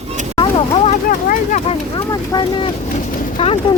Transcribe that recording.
હાલો, 1:15 વાગ્યા ભાઈ. આમ જ ભાઈને કાંટું.